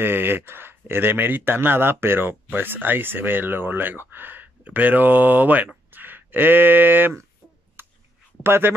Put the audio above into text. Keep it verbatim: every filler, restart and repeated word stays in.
Eh, demerita nada, pero pues ahí se ve luego, luego. Pero bueno, eh, para terminar.